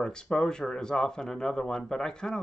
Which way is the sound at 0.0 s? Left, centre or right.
Centre.